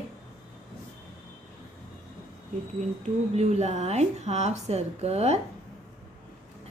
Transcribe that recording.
Between two blue line, half circle.